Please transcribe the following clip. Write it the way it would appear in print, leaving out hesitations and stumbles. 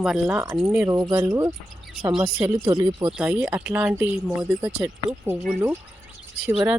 వల్ల అన్ని రోగాలు సమస్యలు తొలగిపోతాయి. అట్లాంటి ఈ మోదుగ చెట్టు పువ్వులు శివరాత్రి.